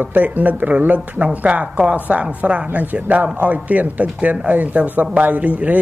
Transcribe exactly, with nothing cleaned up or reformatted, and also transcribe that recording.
តិនឹករលឹកក្នុងការកសាងស្រះនឹងជាដើម ឲ្យទានទឹកទានអីទៅសប្បាយរីករាយ។